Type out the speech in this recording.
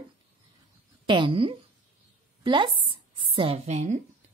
10 plus 7.